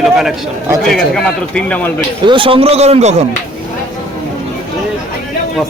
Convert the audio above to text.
Collection বিক্রি হয়ে গেছে মাত্র তিনটা মাল রয়েছে। এগুলো সংগ্রহ করেন কখন?